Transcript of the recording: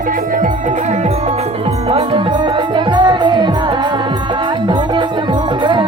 माझ्या गुरूच्या कडेला सोन्याचं घुंगरू.